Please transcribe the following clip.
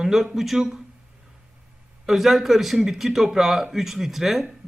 14,5. Özel karışım bitki toprağı 3 litre.